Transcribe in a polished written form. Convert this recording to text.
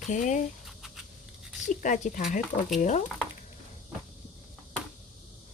이렇게 씨까지 다 할 거고요.